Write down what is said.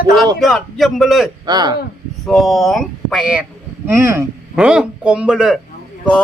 ตัดยอดเยี่ยมไปเลย 28 ฮะ วงกลมไปเลย